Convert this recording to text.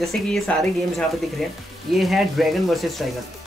जैसे कि ये सारे गेम्स यहाँ पे दिख रहे हैं, ये है dragon versus tiger.